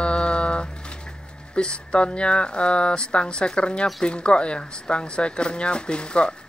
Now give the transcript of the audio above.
Pistonnya, stang sekernya bengkok ya, stang sekernya bengkok.